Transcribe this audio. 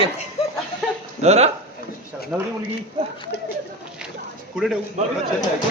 धरा. नवरी मुलगी. कुठे ठेवू?